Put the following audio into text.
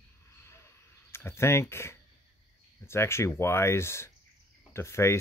I think it's actually wise to face